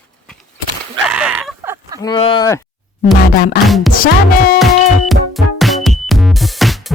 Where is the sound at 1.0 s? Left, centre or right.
Centre.